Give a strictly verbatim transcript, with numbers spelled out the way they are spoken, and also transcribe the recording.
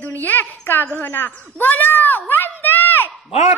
दुनिये का गहना. बोलो वंदे.